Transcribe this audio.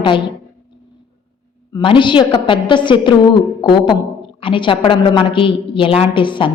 ఉంటాయి. మనిషి యొక్క పెద్ద శత్రువు కోపం అని చెప్పడంలో మనకి ఎలాంటి